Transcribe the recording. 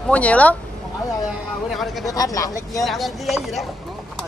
Mua nhiều lắm. Cái giấy gì đó.